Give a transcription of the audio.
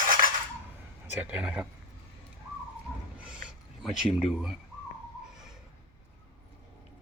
เสร็จแล้วนะครับ มาชิมดู